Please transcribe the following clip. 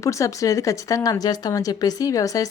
Input subsidy అనేది ఖచ్చితంగా అందజేస్తామని చెప్పేసి వ్యవసాయ.